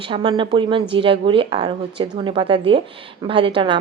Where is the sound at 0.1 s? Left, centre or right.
Right.